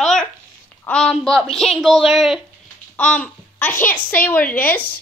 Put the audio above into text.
But we can't go there. I can't say what it is.